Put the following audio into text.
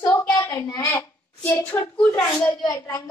तो क्या करना है, ये छोटकू ट्रायंगल जो है, ट्रायंगल।